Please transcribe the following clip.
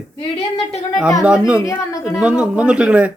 Video. അന്ന് ഇന്നൊന്ന് ഇട്ടിക്കണേ.